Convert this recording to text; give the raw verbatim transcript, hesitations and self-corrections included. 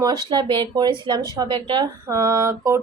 মশলা বের করেছিলাম সব একটা।